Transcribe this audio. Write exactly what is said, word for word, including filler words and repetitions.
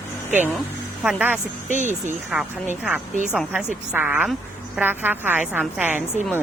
เก๋ง Honda City สีขาวคันนี้ค่ะ ปี สองพันสิบสาม ราคาขาย สามแสนสี่หมื่น